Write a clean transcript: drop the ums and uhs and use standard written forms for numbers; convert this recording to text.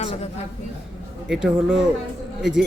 আলাদা থাকবে। এটা হলো এই যে।